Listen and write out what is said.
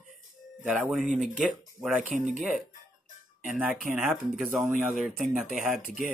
that I wouldn't even get what I came to get. And that can't happen because the only other thing that they had to get